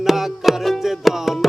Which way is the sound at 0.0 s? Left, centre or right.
Centre.